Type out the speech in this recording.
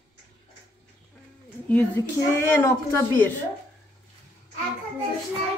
102.1. Arkadaşlar.